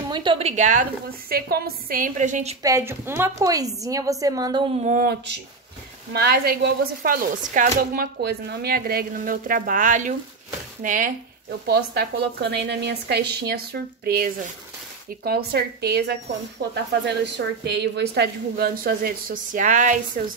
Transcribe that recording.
Muito obrigado. Você, como sempre, a gente pede uma coisinha, você manda um monte. Mas é igual você falou, se caso alguma coisa não me agregue no meu trabalho, né? Eu posso estar colocando aí nas minhas caixinhas surpresa. E com certeza, quando for estar fazendo o sorteio, vou estar divulgando suas redes sociais, seus